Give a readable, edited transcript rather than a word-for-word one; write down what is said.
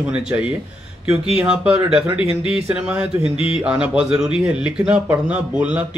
होने चाहिए, क्योंकि यहाँ पर डेफिनेटली हिंदी सिनेमा है तो हिंदी आना बहुत ज़रूरी है। लिखना, पढ़ना, बोलना।